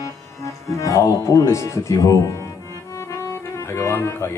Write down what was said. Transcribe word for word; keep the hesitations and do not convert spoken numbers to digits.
भावपूर्ण स्तुति हो भगवान का।